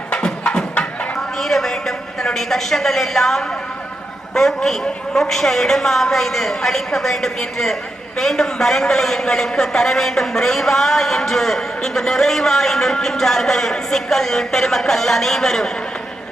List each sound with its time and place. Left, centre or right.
0.1 s music: left
1.4 s a sound: centre
4.4 s a man's voice: centre